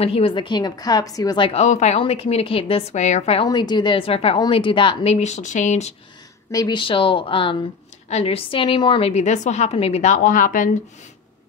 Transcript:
When he was the King of Cups, he was like, oh, if I only communicate this way, or if I only do this, or if I only do that, maybe she'll change. Maybe she'll understand me more. Maybe this will happen. Maybe that will happen.